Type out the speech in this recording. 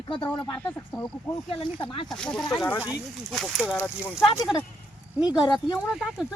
कदरवलं पार तसं सळकू कोळू केलं नाही तर माणसा कदर तू फक्त घरात ये, तू फक्त घरात ये मग. जा तिकडं, मी घरात येऊनच टाकतो.